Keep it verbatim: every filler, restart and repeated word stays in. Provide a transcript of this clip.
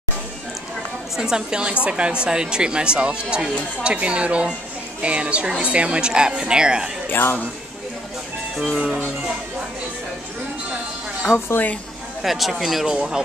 Since I'm feeling sick, I decided to treat myself to chicken noodle and a turkey sandwich at Panera. Yum. Ooh. Hopefully that chicken noodle will help.